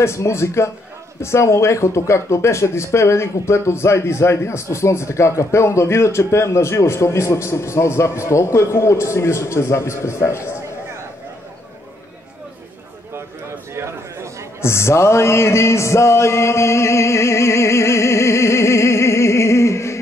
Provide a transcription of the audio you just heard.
Без музика, само ехото както беше, да изпеем един куплет от Зайди, Зайди, ясно слънце, така капелно, да видя, че пеем на живо, що мисля, че съм пуснал запис. Толкова е хубаво, че си мисля, че е запис, представяте си. Зайди, зайди,